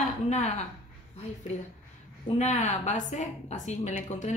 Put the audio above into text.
Ay, Frida, una base, así, me la encontré en